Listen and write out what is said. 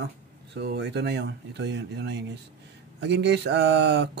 So ito na yun. Ito na yun, guys. Again guys,